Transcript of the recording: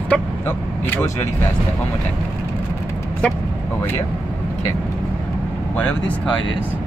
Stop. Oh, it goes really fast. Yeah, one more time. Stop. Over here. Okay. Whatever this card is,